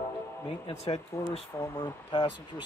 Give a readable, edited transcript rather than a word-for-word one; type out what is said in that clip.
Maintenance headquarters, former passenger